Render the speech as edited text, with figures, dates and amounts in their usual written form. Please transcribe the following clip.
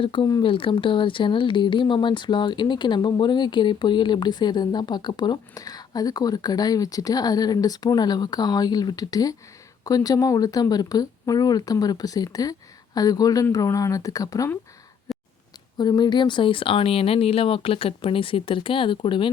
எல்லாருக்கும் welcome to our channel DD moments vlog. இன்றைக்கி நம்ம முருங்கைக்கீரை பொரியல் எப்படி செய்கிறதுன்னு தான் பார்க்க போகிறோம். அதுக்கு ஒரு கடாய் வச்சுட்டு அதில் 2 ஸ்பூன் அளவுக்கு ஆயில் விட்டுட்டு கொஞ்சமாக உளுத்தம்பருப்பு, முழு உளுத்தம்பருப்பு சேர்த்து அது கோல்டன் ப்ரௌன் ஆனதுக்கப்புறம் ஒரு மீடியம் சைஸ் ஆனியனை நீல வாக்கில் கட் பண்ணி சேர்த்துருக்கேன். அது கூடவே